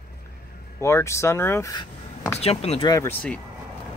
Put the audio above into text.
Large sunroof. Let's jump in the driver's seat.